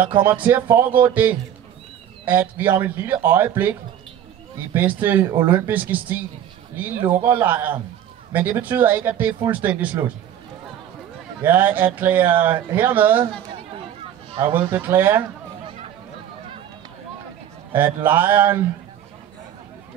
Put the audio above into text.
Der kommer til at foregå det, at vi om et lille øjeblik i bedste olympiske stil lige lukker lejren. Men det betyder ikke, at det er fuldstændig slut. Jeg erklærer hermed, I will declare, at lejren.